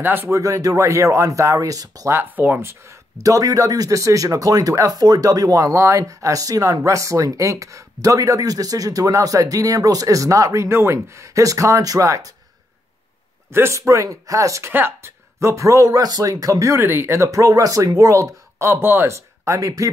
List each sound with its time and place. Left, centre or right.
0.0 s speech: right
0.3 s speech: right
2.3 s speech: right
3.2 s speech: right
13.5 s speech: right
14.7 s speech: right